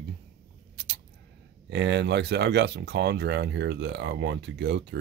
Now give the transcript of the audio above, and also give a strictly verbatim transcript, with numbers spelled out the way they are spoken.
And like I said, I've got some cons around here that I want to go through.